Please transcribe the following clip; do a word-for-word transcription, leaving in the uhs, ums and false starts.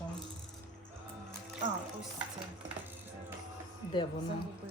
А, ось це. Де воно? Загубила.